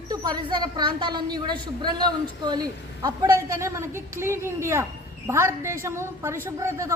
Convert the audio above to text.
చుట్టూ పరిసర ప్రాంతాలన్నీ కూడా శుభ్రంగా ఉంచుకోవాలి. అప్పుడైతేనే మనకి క్లీన్ ఇండియా, భారతదేశము పరిశుభ్రతతో.